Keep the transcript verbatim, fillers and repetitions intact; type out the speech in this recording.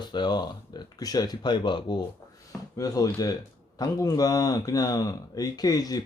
네, 큐씨아이 티파이브하고. 그래서 이제 당분간 그냥 에이케이지.